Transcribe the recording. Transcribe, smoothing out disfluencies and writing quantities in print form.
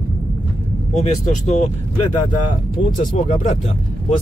Umjesto što gleda da punca svoga brata.